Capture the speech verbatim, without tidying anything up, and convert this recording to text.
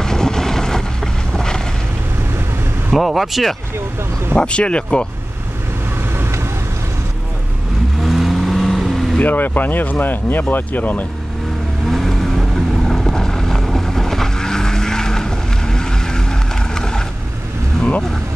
Ну, вообще, вообще легко. Первая пониженная, не блокированный. Ну,